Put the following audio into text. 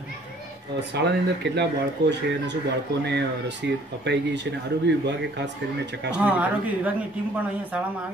શાળાની અંદર કેટલા બાળકો છે અને શું બાળકોને રસી અપાઈ ગઈ છે અને આરોગ્ય વિભાગે ખાસ કરીને ચકાસણી? હા, આરોગ્ય વિભાગની ટીમ પણ અહીંયા શાળામાં આવી.